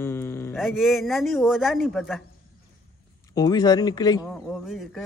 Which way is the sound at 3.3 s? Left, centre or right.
Centre.